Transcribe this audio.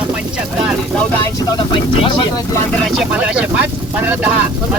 75, 1480, 1485, 1500, 1505, 1510.